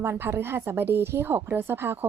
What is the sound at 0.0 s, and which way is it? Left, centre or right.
A woman's voice, right.